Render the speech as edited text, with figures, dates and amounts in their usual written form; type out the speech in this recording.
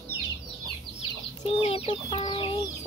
Sini tupai.